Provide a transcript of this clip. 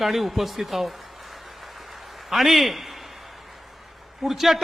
ठिकाणी उपस्थित आहोत. आणि पुढच्या.